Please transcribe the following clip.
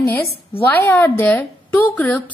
Is why are there two groups?